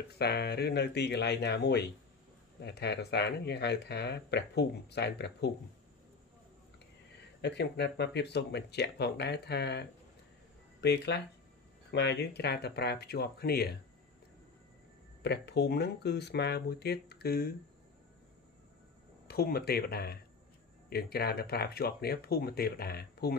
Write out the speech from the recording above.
ក្សាឬនៅទីកន្លែងណាមួយដែលថែរក្សាហ្នឹងយើងហៅថាព្រះភូមិសែនព្រះភូមិ។ ហើយខ្ញុំគណៈអាត្មាភាពសូមបញ្ជាក់ផងដែរថាពេលខ្លះខ្មែរយើងច្រើនតែប្រើភ្ជាប់គ្នាព្រះភូមិហ្នឹងគឺស្មើមួយទៀតគឺភូមិទេវតាយើងច្រើនតែប្រើភ្ជាប់គ្នាភូមិទេវតាភូមិ។